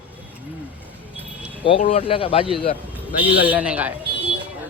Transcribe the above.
કોકડું એટલે કે બાજીગર, બાજીગર લેને કાંઈ.